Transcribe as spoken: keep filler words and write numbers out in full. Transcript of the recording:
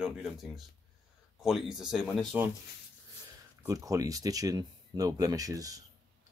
Don't do them things. Quality's the same on this one. Good quality stitching, no blemishes.